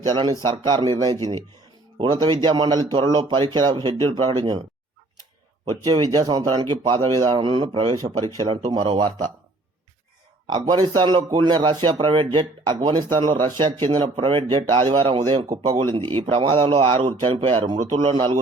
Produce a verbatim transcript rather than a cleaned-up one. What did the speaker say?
సర్కార్ నిర్ణయించింది. ఉన్నత విద్యా మండలి త్వరలో పరీక్షల షెడ్యూల్ ప్రకటించను. వచ్చే విద్యా సంవత్సరానికి పాత విధానంలో ప్రవేశ పరీక్షలంటూ మరో వార్త. ఆఫ్ఘనిస్తాన్లో కూలిన Russia private jet. ఆఫ్ఘనిస్తాన్లో రష్యాకు చెందిన ప్రైవేట్ జెట్ ఆదివారం ఉదయం కుప్పకూలింది. ఈ ప్రమాదంలో ఆరుగురు చనిపోయారు. మృతుల్లో నలుగురు.